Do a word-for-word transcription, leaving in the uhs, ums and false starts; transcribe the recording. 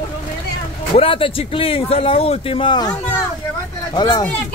Apúrate, chiclín, son la última. Hola.